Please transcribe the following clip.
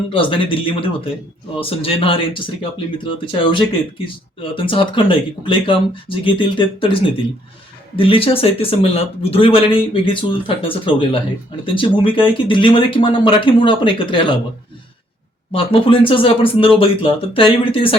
राजधानी दिल्लीमध्ये होत आहे. संजय नहार यांच्यासारखे आपले मित्र त्याचे आयोजक आहेत की त्यांचा हातखंड आहे की कुठलंही काम जे घेतील ते तडीच नेतील. दिल्लीच्या साहित्य संमेलनात विद्रोहीवाल्यांनी वेगळी चूल थाटण्याचं ठरवलेलं आहे आणि त्यांची भूमिका आहे की दिल्लीमध्ये किमान मराठी म्हणून आपण एकत्र यायला हवं. महात्मा फुलेंचा जर आपण संदर्भ बघितला तर त्यावेळी त्यांनी.